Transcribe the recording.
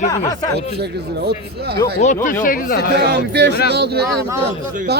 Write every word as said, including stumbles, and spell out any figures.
otuz sekiz lira. otuz. otuz sekiz lira. Tamam, beş yüz aldı.